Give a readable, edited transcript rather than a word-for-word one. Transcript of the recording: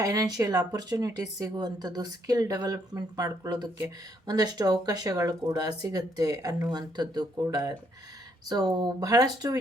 Financial opportunities ಸಿಗುವಂಥದ್ದು, skill development ಮಾಡ್ಕೊಳ್ಳೋದಕ್ಕೆ ಒಂದಷ್ಟು ಅವಕಾಶಗಳು ಕೂಡ ಸಿಗುತ್ತೆ ಅನ್ನುವಂಥದ್ದು ಕೂಡ. ಸೊ ಬಹಳಷ್ಟು.